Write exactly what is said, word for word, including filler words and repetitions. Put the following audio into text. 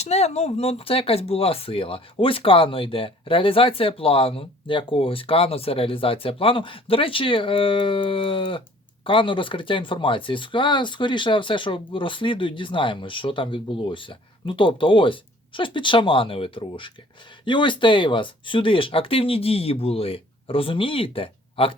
Ну, ну це якась була сила. Ось Кано йде. Реалізація плану якогось. Кано — це реалізація плану. До речі, е- Кано — розкриття інформації. Ска- Скоріше все, що розслідують, дізнаємось, що там відбулося. Ну, тобто, ось, щось підшаманили трошки. І ось Тейвас, сюди ж, активні дії були. Розумієте?